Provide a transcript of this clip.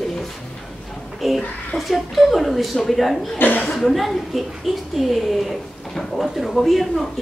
O sea, todo lo de soberanía nacional que este otro gobierno.